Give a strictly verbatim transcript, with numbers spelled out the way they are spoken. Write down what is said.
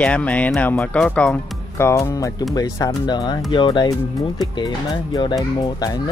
Cha mẹ nào mà có con con mà chuẩn bị sanh rồi á, vô đây muốn tiết kiệm á, vô đây mua tạng.